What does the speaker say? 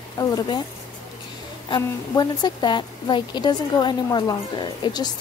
A little bit. When it's like that, like, it doesn't go any more longer. It just